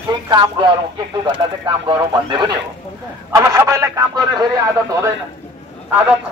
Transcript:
केही काम गरौँ, एक दुई घन्टा चाहिँ काम गरौँ भन्ने पनि हो। अब सबैलाई काम गर्ने फेरि आदत हुँदैन, आदत।